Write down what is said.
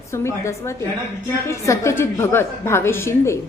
Sumit Daswate, Satyajit Bhagat, Bhavesh Shinde.